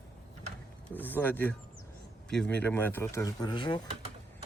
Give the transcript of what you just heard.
Ззаді пів міліметра теж бережок.